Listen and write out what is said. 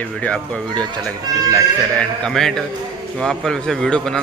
Video आपको video अच्छा लगे तो please like share and comment. वहाँ पर वैसे वीडियो बना।